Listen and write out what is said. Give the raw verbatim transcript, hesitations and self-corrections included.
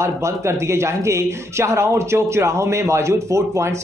बंद कर दिए जाएंगे। शाहराहों और चौक चौराहों में मौजूद फूड पॉइंट्स।